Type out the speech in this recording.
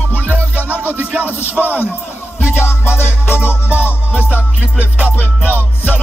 Που λέω για ναρκωτικά στους φαν. Πια μα δεν κονομάω, μες στα κλιπ λεφτά πετάω. Σαν